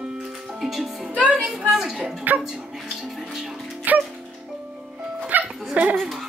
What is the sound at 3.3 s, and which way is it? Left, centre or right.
Music, centre.